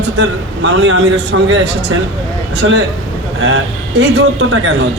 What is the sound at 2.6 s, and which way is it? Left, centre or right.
A man's voice, right.